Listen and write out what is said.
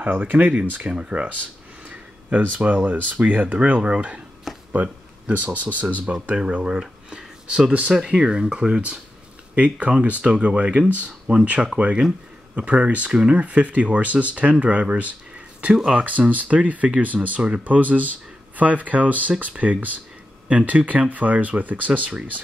How the Canadians came across, as well as we had the railroad, but this also says about their railroad. So the set here includes 8 Connestoga wagons, 1 chuck wagon, a prairie schooner, 50 horses, 10 drivers, 2 oxen, 30 figures in assorted poses, 5 cows, 6 pigs, and 2 campfires with accessories.